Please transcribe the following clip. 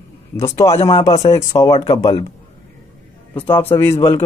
दोस्तों आज हमारे पास है एक 100 वाट का बल्ब। दोस्तों आप सभी इस बल्ब के